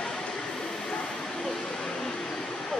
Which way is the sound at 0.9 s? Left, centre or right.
Centre.